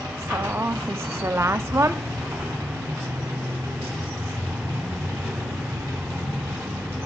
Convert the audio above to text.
So this is the last one.